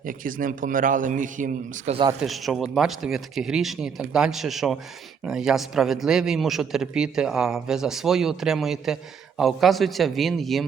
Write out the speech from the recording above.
Які з ним помирали, міг їм сказати, що от бачите, ви такі грішні і так далі, що я справедливий, мушу терпіти, а ви за своє отримуєте. А оказується, він їм.